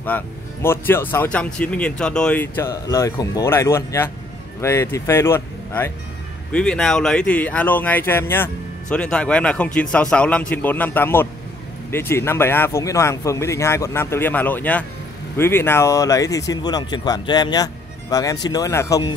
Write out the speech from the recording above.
Vâng, 1.690.000 cho đôi trợ lời khủng bố này luôn nhá. Về thì phê luôn. Đấy. Quý vị nào lấy thì alo ngay cho em nhá. Số điện thoại của em là 0966 594 581. Địa chỉ 57A phố Nguyễn Hoàng, phường Mỹ Đình 2, quận Nam Từ Liêm, Hà Nội nhá. Quý vị nào lấy thì xin vui lòng chuyển khoản cho em nhá. Và em xin lỗi là không.